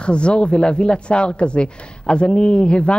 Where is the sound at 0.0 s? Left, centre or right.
Left.